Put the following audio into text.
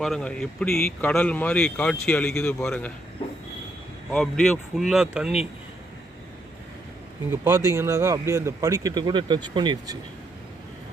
பாருங்கள் எப்படி கடல் மாதிரி காட்சி அளிக்குது பாருங்கள். அப்படியே ஃபுல்லாக தண்ணி. இங்கே பார்த்தீங்கன்னாக்கா அப்படியே அந்த படிக்கட்டு கூட டச் பண்ணிருச்சு.